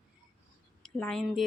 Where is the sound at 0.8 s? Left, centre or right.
Centre.